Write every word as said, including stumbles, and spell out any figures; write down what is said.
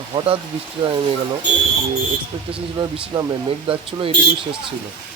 হঠাৎ বৃষ্টিটা নেমে গেল, যে এক্সপেকটেশন ছিল না বৃষ্টি নামবে, মেঘ ডাকছিলো, এটুকুই শেষ ছিল।